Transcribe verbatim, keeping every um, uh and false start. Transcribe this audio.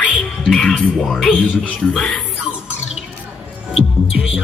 D D D Y Music Studio.